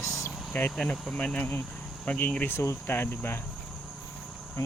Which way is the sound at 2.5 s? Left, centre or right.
Left.